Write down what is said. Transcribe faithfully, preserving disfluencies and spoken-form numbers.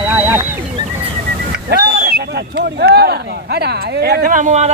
आठ। छोड़। हटा। अठवां मुंह।